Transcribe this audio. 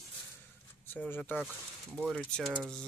Це вже так борються з.